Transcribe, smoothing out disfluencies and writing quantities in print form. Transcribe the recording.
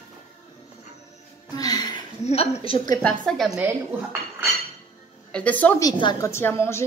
Hop, je prépare sa gamelle. Elle descend vite hein, quand il y a à manger.